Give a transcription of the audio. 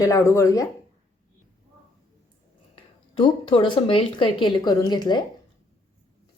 लाडू वळूया. तूप थोडंसं मेल्ट करून घेतलं आहे.